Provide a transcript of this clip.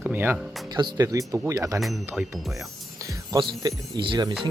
깔끔해야 켰을 때도 이쁘고 야간에는 더 이쁜 거예요. 껐을 때 이질감이.